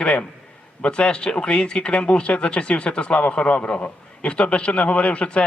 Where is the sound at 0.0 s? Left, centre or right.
Left.